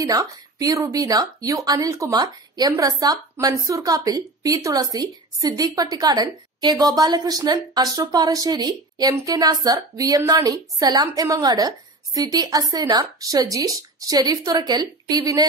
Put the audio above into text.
P Rubeena, U Anilkumar, M Razab, Mansoor Kappil, P Thulasi, Siddique Pattikkadan, K Gopalakrishnan, Ashraf Parassery, M K Nasar, V M Nani, Salam Emangad, C T Asainar, Shajeesh, Sherif Thurakkal, T Vinay.